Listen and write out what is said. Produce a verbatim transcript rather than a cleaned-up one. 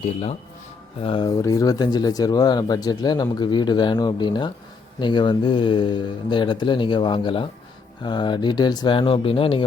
கட்டிடலாம். ஒரு இருபத்தஞ்சி லட்ச ரூபா பட்ஜெட்டில் நமக்கு வீடு வேணும் அப்படின்னா நீங்கள் வந்து இந்த இடத்துல நீங்கள் வாங்கலாம். டீட்டெயில்ஸ் வேணும் அப்படின்னா நீங்கள்.